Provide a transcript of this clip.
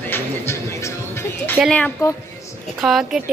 चलें आपको खा के।